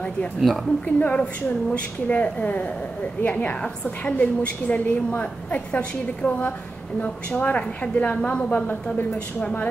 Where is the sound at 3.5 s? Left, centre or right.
Left.